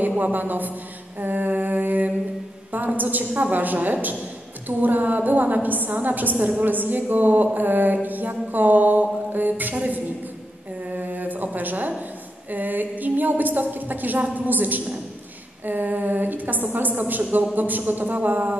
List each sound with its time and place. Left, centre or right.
0.2 s a woman's voice: right
10.9 s mantra: right
11.5 s a woman's voice: right